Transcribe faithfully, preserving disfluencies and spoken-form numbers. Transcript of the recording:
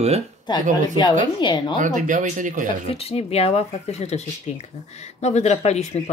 Tak, ale białej nie, no. Ale tej białej to nie kojarzę. Faktycznie biała, faktycznie też jest piękna. No wydrapaliśmy.